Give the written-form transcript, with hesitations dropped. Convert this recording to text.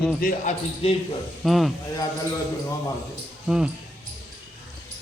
આ સિદ્ધેશ્વર. આ દરવાજો નામ આવશે.